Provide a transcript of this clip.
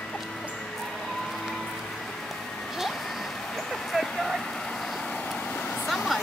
Сама.